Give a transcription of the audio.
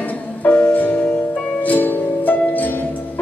(no speech)